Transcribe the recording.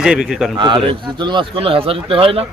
নিজেই বিক্রি করেন পুকুরে? আর এই চিতল মাছ কোনো হ্যাচারিতে হয় না।